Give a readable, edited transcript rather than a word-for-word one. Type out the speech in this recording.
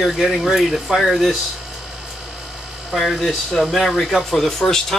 Getting ready to fire this Maverick up for the first time.